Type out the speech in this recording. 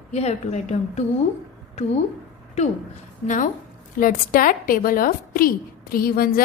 You have to write down 2, 2, 2. Now let's start table of 3. 3 1s.